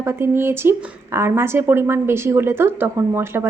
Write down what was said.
নিয়েছি। আর মাছের পরিমাণ বেশি হলে তো তখন মশলাপাতি।